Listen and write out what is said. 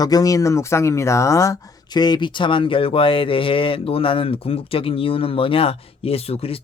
적용이 있는 묵상입니다. 죄의 비참한 결과에 대해 논하는 궁극적인 이유는 뭐냐? 예수 그리스도.